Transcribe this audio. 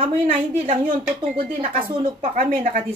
Amoy na, hindi lang yun. Tutong ko din, nakasunog pa kami, naka.